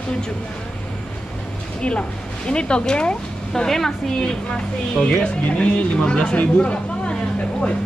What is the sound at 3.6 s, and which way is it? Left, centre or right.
Speech, centre.